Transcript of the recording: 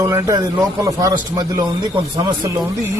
అంటే అది లోపల ఫారెస్ట్ మధ్యలో ఉంది, కొంత సమస్యల్లో ఉంది.